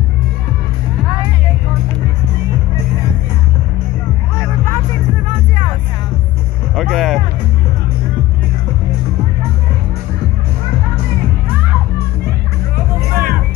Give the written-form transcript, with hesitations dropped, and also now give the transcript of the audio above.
Wait, we're bouncing to the bouncy house. Okay.